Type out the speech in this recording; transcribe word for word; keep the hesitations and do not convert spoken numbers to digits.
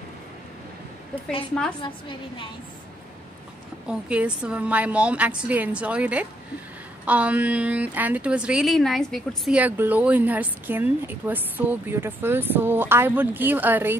The face mask? It was very nice. Okay, so my mom actually enjoyed it. Um, and it was really nice. We could see a glow in her skin. It was so beautiful. So I would give a rating.